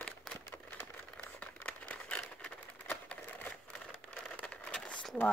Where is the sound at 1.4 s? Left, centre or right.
Left.